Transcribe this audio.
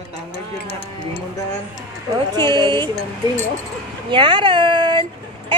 Tanggal yun na. Limondaan. Okay. Nyaron.